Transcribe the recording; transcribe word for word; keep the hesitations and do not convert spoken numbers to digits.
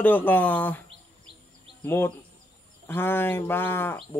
Được uh, một, hai, ba, bốn.